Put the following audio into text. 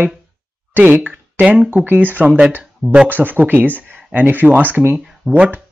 Take 10 cookies from that box of cookies, and if you ask me what